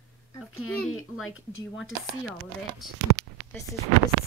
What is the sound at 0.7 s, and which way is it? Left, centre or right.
Speech, centre.